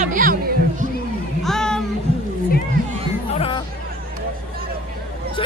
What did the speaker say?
Be out here. Hold on.